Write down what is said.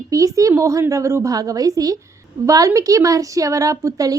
PC Mohan ರವರು ಭಾಗವಹಿಸಿ ವಾಲ್ಮೀಕಿ ಮಹರ್ಷಿಯವರ ಪುತ್ಥಳಿ.